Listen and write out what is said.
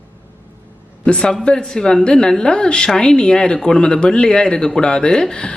இந்த சவ்வரிசி வந்து நல்லா ஷைனியாக இருக்கணும், அந்த வெள்ளையாக இருக்கக்கூடாது.